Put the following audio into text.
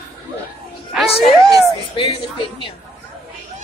This shirt is barely fitting him.